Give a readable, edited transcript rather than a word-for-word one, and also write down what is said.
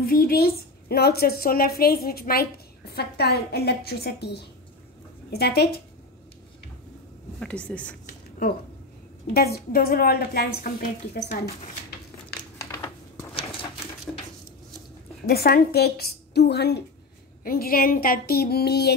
UV rays and also solar flares, which might affect our electricity. Is that it? What is this? Oh, those are all the planets compared to the sun. The sun takes 230 million.